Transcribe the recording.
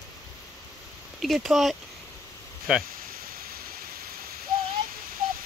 Pretty good putt. Okay.